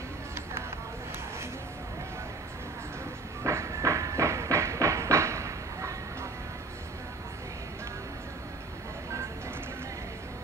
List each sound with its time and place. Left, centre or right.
3.4 s train: right